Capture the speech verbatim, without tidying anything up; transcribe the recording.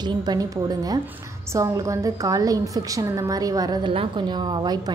Clean பண்ணி போடுங்க. So அவங்களுக்கு வந்து காலில் இன்ஃபெக்ஷன் இந்த மாதிரி வர்றதெல்லாம் கொஞ்சம் அவாய்ட் பண்ணி.